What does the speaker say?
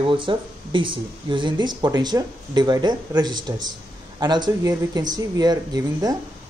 Volts of DC using these potential divider resistors. And also here we can see we are giving the